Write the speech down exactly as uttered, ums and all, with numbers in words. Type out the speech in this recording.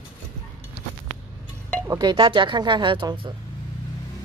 我给大家看看它的种子。